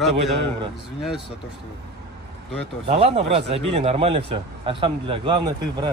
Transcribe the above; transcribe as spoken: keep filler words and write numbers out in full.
Тобой доволен, брат. Извиняюсь за то, что до этого всё, что Да ладно, брат, происходило. Забили, нормально все. Альхамдулилля. Главное, ты, брат.